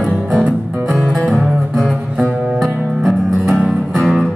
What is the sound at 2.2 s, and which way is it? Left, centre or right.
Music, right.